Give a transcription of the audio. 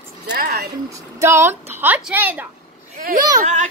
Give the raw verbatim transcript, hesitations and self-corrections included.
Dad. Don't touch it. Look.